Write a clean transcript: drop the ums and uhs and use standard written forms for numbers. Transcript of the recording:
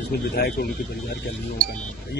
इसमें विधायक और उनके परिवार के अन्य लोगों का नाम है।